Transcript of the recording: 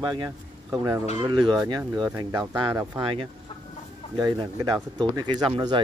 Bác nhá, không là nó lừa nhá, lừa thành đào ta đào phai nhá. Đây là cái đào thất tốn này, cái răm nó dày.